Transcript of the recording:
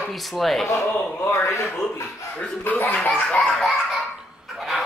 Sleigh. Oh, Lord, in a booby. There's a booby in there somewhere. Wow.